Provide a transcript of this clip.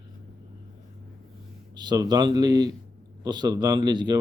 શ્રદ્ધાંજલિ તો શ્રદ્ધાંજલિ જ કહેવાય.